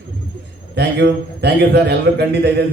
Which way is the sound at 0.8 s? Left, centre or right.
Right.